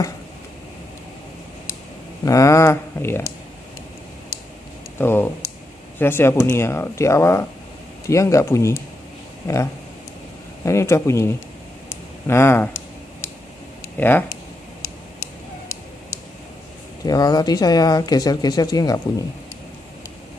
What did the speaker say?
Nah, iya. Tuh, sudah siap bunyi ya. Di awal dia nggak bunyi ya. Nah, ini udah bunyi nih. Nah, ya. Di awal tadi saya geser-geser dia nggak bunyi.